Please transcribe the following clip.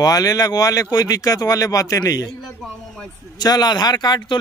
वाले लगवा ले, कोई दिक्कत वाले बातें नहीं है। नहीं लगवाऊँ मैं। चल, आधार कार्ड तो।